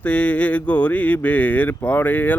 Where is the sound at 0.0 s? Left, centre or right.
Centre.